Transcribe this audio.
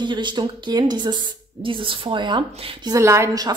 Die Richtung gehen, dieses Feuer, diese Leidenschaft.